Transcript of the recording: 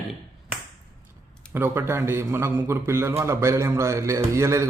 మీరు ఒకటే అండి, నాకు ముగ్గురు పిల్లలు, వాళ్ళ అబ్బాయిలు ఏం ఇయ్యలేదు.